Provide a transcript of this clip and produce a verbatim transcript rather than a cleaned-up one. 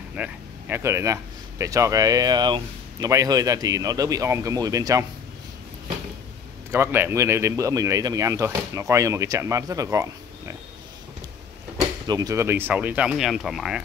Đấy, hé cửa này ra để cho cái nó bay hơi ra thì nó đỡ bị om cái mùi bên trong. Các bác để nguyên đấy đến bữa mình lấy ra mình ăn thôi. Nó coi như một cái chạn bát rất là gọn. Đấy. Dùng cho gia đình sáu đến tám người ăn thoải mái.